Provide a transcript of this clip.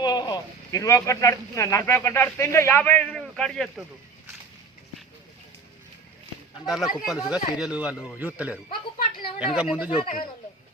21 నడుస్తుంది, 41 నడుస్తుంది, 55 కట్ చేస్తుండ్రు. అంటార్ల కుప్పలుగా సీరియల్ వాళ్ళు చూస్తలేరు, వెనక ముందు చూస్తున్నారు.